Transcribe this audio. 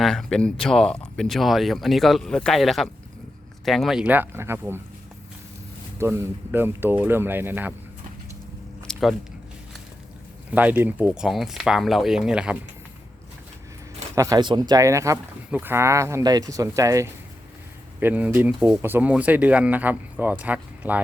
เป็นช่อเป็นช่ออีกครับ อันนี้ก็ใกล้แล้วครับ แทงมาอีกแล้วนะครับ ผม ต้นเริ่มโตเริ่มอะไรนะครับ ก็ได้ดินปลูกของฟาร์มเราเองนี่แหละครับ ถ้าใครสนใจนะครับ ลูกค้าท่านใดที่สนใจ เป็นดินปลูกผสมมูลไส้เดือนนะครับ ก็ทักไลน์